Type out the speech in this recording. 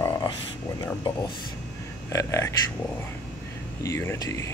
Off when they're both at actual unity.